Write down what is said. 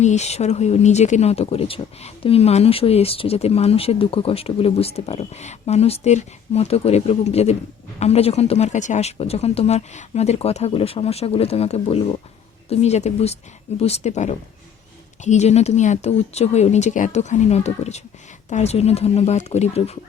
ঈশ্বর হয়েও নিজেকে নত করেছো, তুমি মানুষ হয়ে এসছো যাতে মানুষের দুঃখ কষ্টগুলো বুঝতে পারো, মানুষদের মতো করে প্রভু, যাতে আমরা যখন তোমার কাছে আসবো, যখন তোমার আমাদের কথাগুলো, সমস্যাগুলো তোমাকে বলবো, তুমি যাতে বুঝতে পারো। এই জন্য তুমি এত উচ্চ হয়েও নিজেকে এতখানি নত করেছো, তার জন্য ধন্যবাদ করি প্রভু।